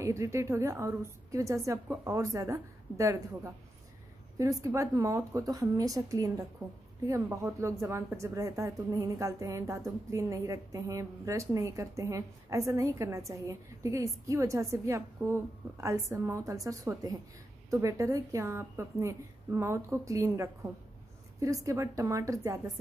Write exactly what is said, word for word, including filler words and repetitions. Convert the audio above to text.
Irritate हो गया और उसकी वजह से आपको और ज़्यादा दर्द होगा। फिर उसके बाद माउथ को तो हमेशा क्लीन रखो, ठीक है। बहुत लोग ज़बान पर जब रहता है तो नहीं निकालते हैं, दांतों को क्लीन नहीं रखते हैं, ब्रश नहीं करते हैं, ऐसा नहीं करना चाहिए, ठीक है। इसकी वजह से भी आपको ulcer, mouth ulcers होते हैं। तो बेटर है कि आप अपने माउथ को क्लीन रखो। फिर उसके बाद टमाटर ज़्यादा से।